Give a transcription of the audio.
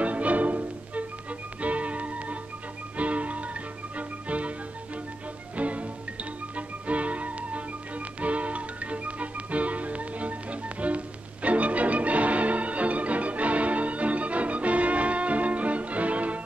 (no speech)